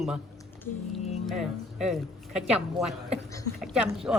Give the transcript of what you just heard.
บ่ เออ เขาจำวัด เขาจำช่วง